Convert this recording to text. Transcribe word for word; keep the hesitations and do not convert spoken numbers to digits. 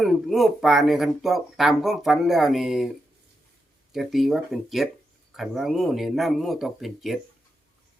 งูป่านี่คันตัวตามความฝันแล้วนี่ จะตีว่าเป็นเจ็ดคันว่างูนี่น้ำงูต้องเป็นเจ็ด